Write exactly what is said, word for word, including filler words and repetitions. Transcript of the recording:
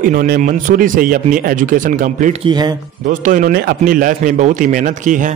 इन्होंने मंसूरी से ही अपनी एजुकेशन कंप्लीट की है। दोस्तों इन्होंने अपनी लाइफ में बहुत ही मेहनत की है।